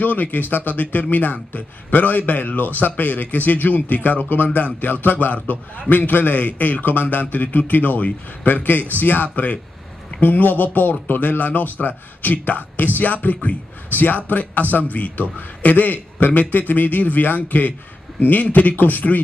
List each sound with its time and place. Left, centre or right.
0.0 s speech: left